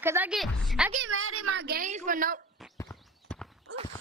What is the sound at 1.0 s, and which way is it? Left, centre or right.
A child's voice, right.